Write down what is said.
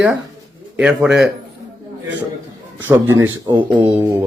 এরপরে সব জিনিস ও।